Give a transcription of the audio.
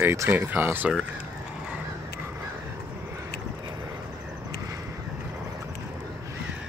A10 concert.